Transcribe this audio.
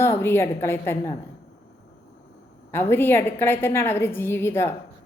അവർ ഈ അടുക്കളയിൽ തന്നെയാണ്. അവർ ഈ അടുക്കളയിൽ തന്നെയാണ് അവർ ജീവിതം.